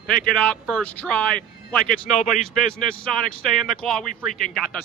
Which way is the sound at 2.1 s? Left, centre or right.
Left.